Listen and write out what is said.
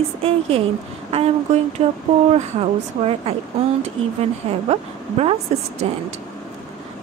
Again. I am going to a poor house where I won't even have a brass stand.